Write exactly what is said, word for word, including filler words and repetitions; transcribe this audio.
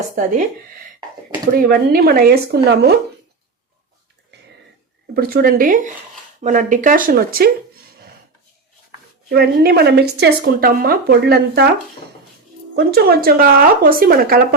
వస్తుంది. ఇప్పుడు ఇవన్నీ మనం వేసుకున్నాము. ఇప్పుడు చూడండి, మన డికాషన్ వచ్చి ఇవన్నీ మనం మిక్స్ చేసుకుంటామా. పొడులంతా కొంచెం కొంచెంగా పోసి మనం కలపాలి.